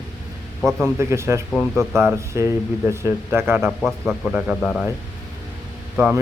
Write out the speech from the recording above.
প্রথম থেকে শেষ পর্যন্ত তার সেই বিদেশের টাকাটা 5 লক্ষ টাকা দাঁড়ায়। তো আমি।